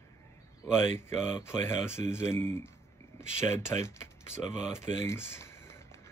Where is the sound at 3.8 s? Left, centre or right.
Centre.